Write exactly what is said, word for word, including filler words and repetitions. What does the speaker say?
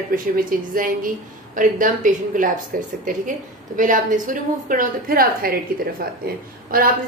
Pressure में changes आएंगी और एकदम पेशेंट कोलैप्स कर सकते हैं, ठीक है। तो पहले आपने इसको रिमूव करना होता है, फिर आप थायराइड की तरफ आते हैं और आपने।